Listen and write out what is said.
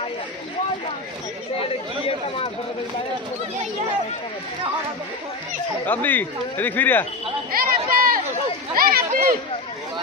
রাব্বি এদিক ফিরিয়া।